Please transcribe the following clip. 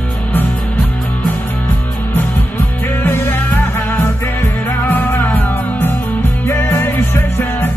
Get it out, get it all out. Yeah, you said.